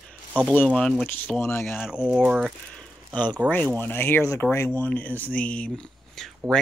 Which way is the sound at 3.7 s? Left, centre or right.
Left.